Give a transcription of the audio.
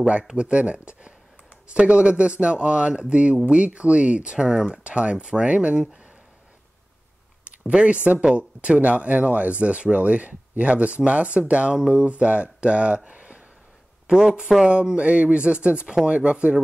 Correct within it. Let's take a look at this now on the weekly term time frame, and very simple to now analyze this really. You have this massive down move that broke from a resistance point roughly at